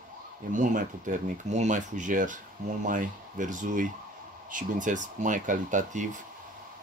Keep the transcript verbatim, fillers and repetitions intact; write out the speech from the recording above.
E mult mai puternic, mult mai fujer, mult mai verzui și, bineînțeles, mai calitativ.